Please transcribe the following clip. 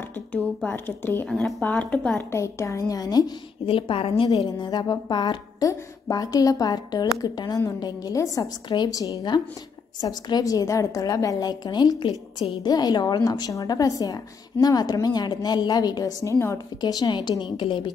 2, part 3 അങ്ങനെ part പാർട്ടായിട്ടാണ് ഞാൻ ഇതിൽ പറഞ്ഞു തരുന്നത്. അപ്പോൾ ബാക്കിയുള്ള പാർട്ടുകൾ കിട്ടണമെന്നുണ്ടെങ്കിൽ സബ്സ്ക്രൈബ് ചെയ്യുക. സബ്സ്ക്രൈബ് ചെയ്ത് അടുത്തുള്ള ബെല്ലൈക്കണിൽ ക്ലിക്ക് ചെയ്ത് അതിൽ ഓൾ എന്ന ഓപ്ഷൻ കൊണ്ട് പ്രസ് ചെയ്യുക. എന്നാൽ മാത്രമേ ഞാൻ ഇടുന്ന എല്ലാ വീഡിയോസിനും നോട്ടിഫിക്കേഷനായിട്ട് നിങ്ങൾക്ക് ലഭിക്കൂ.